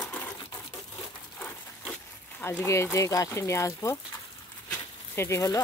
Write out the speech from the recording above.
আজকে যে গাছটি নিয়ে আসবো সেটি হলো